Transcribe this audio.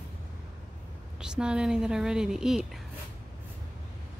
Just not any that are ready to eat.